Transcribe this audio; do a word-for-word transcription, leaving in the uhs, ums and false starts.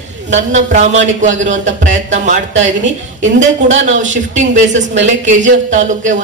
ನನ್ನ ಪ್ರಾಮಾಣಿಕವಾಗಿರುವಂತ ಪ್ರಯತ್ನ ಮಾಡ್ತಾ ಇದ್ದೀನಿ. ಹಿಂದೆ ಕೂಡ ನಾವು ಶಿಫ್ಟಿಂಗ್ ಬೇಸಿಸ್ ಮೇಲೆ ಕೆಜಿಎಫ್ ತಾಲೂಕಿಗೆ.